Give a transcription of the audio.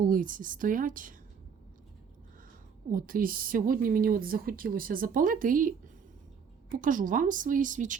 Полиці стоять. От, і сьогодні мені от захотілося запалити і покажу вам свої свічки.